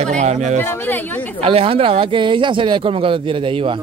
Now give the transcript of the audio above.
Como dar miedo eso. Alejandra, va que ella sería el colmo cuando te tires de ahí, va.